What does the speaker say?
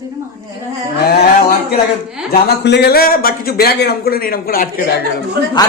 হ্যাঁ, আটকে রাখে, জামা খুলে গেলে বা কিছু ব্যাগ এরম করে আটকে রাখে। আর।